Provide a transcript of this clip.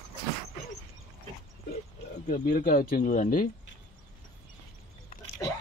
ఇక్కడ బీరకాయ వచ్చింది చూడండి.